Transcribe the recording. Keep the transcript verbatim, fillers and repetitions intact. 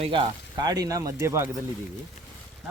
ಈಗ ಕಾಡಿನ ಮಧ್ಯಭಾಗದಲ್ಲಿದ್ದೀವಿ.